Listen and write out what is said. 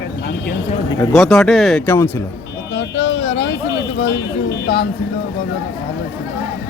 গত হাটে কেমন ছিল? গত হাটেও এরাই ছিল, একটু বাজার একটু টান ছিল, বাজার ভালো ছিল।